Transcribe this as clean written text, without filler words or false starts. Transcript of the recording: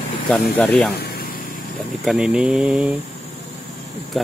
Ikan gariang. Dan ikan ini ikan